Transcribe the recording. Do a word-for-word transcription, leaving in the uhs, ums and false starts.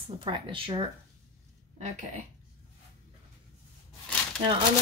The practice shirt. Okay. Now on the